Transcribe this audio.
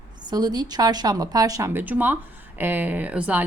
Salı değil, çarşamba, perşembe, cuma özellikle.